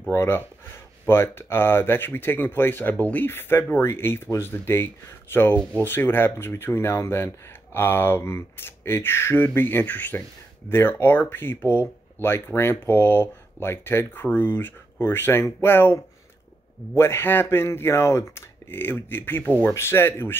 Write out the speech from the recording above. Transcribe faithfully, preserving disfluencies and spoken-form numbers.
Brought up. But uh, that should be taking place, I believe February eighth was the date. So we'll see what happens between now and then. Um, it should be interesting. There are people like Rand Paul, like Ted Cruz, who are saying, well, what happened, you know, it, it, people were upset. It was